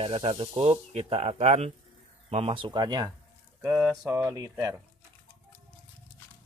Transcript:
Rasa cukup, kita akan memasukkannya ke soliter.